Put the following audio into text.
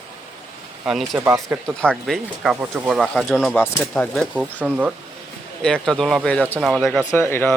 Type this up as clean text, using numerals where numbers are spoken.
আর নিচে বাস্কেট তো থাকবেই, কাপড় চোপড় রাখার জন্য বাস্কেট থাকবে, খুব সুন্দর। এই একটা দোলনা পেয়ে যাচ্ছেন আমাদের কাছে। এটা।